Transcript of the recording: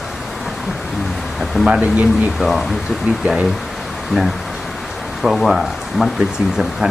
อาตมาได้ยินนี่ก็รู้สึกดีใจ๋นะ เพราะว่ามันเป๋นสิ่งสำคัญ